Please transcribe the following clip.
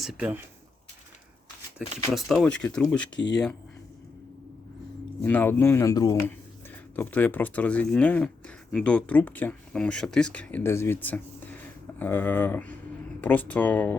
Принципі, такі проставочки, трубочки є і на одну, і на другу. Тобто я просто роз'єдняю до трубки, тому що тиск іде звідси. Просто.